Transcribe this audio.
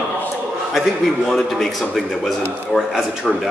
I think we wanted to make something that wasn't, or as it turned